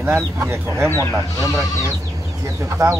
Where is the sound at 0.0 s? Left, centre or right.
Right.